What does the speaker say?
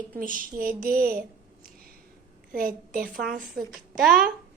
77 ve defanslıkta.